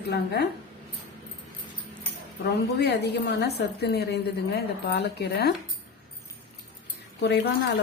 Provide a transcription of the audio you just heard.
ரொம்பவே அதிகமான சத்து நிறைந்ததுங்க இந்த பாலக்கீரை. குறைவான அளவு.